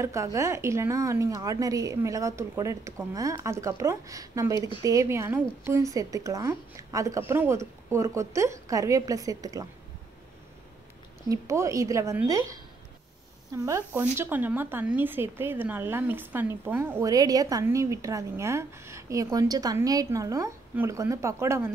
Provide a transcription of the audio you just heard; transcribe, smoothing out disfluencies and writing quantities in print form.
கலருக்காக, இல்லைன்னா நீங்கள் ஆர்டினரி மிளகாத்தூள் கூட எடுத்துக்கோங்க. அதுக்கப்புறம் நம்ம இதுக்கு தேவையான உப்பும் சேர்த்துக்கலாம். அதுக்கப்புறம் ஒரு கொத்து கருவேப்பிலை சேர்த்துக்கலாம். இப்போது இதில் வந்து நம்ம கொஞ்சம் கொஞ்சமாக தண்ணி சேர்த்து இதை நல்லா மிக்ஸ் பண்ணிப்போம். ஒரேடியாக தண்ணி விட்டுறாதீங்க. கொஞ்சம் தண்ணி ஆயிட்டினாலும் உங்களுக்கு வந்து பக்கோடா வந்து.